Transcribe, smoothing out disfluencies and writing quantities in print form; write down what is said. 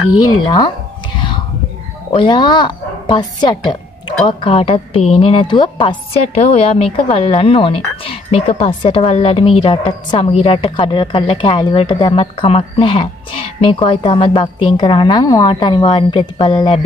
ගිහිල්ලා ඔයා පස්යට, ඔයා කාටත් පේන්නේ නැතුව පස්යට ඔයා මේක වලලන්න ඕනේ. මේක පස්සට වලලාට මේ ඉරටත් සමග ඉරට කඩලා කඩලා කෑලි වලට දැම්මත් කමක් නැහැ. මේක ඔයා ඉතාමත් භක්තියෙන් කරා නම් ඔයාට අනිවාර්යෙන් ප්‍රතිඵල ලැබෙයි.